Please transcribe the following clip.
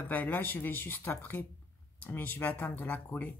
Ben là, je vais juste après, mais je vais attendre de la coller.